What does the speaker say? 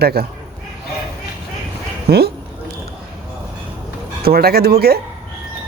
টাকা? তোমার টাকা দিব কে?